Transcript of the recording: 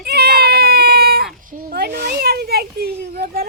চিটা আলাদা করা গেছে, এটা ধান। ওই নই আমি দেখছি।